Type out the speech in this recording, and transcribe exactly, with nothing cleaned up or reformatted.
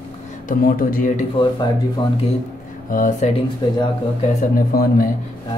तो Moto G eighty four five G phone की settings पे जाकर कैसे अपने फ़ोन में।